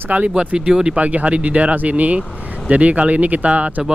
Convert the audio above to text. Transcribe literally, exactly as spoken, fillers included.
Sekali buat video di pagi hari di daerah sini. Jadi kali ini kita coba.